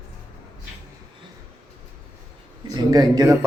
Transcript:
எங்கே இங்கே தான்.